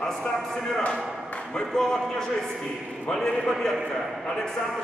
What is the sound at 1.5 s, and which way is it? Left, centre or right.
Speech, centre.